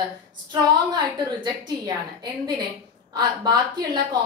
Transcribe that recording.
Strong ആയിട്ട് reject ചെയ്യാണ്. എന്തിനെ? ബാക്കിയുള്ള